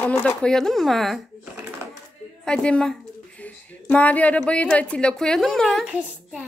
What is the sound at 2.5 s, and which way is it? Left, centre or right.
A woman's voice, centre.